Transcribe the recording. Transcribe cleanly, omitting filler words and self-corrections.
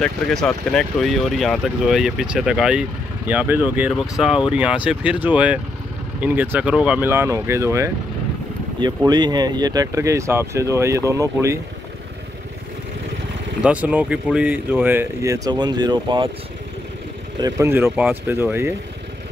Tractor के साथ connect हुई और यहाँ तक जो है ये पीछे तक आई। यहाँ पे जो गियर बक्सा और यहाँ से फिर जो है इनके चक्रों का मिलान होके जो है ये पुली है। ये ट्रैक्टर के हिसाब से जो है ये दोनों पुली 10-9 की पुली जो है ये 5405 5305 पे जो है ये।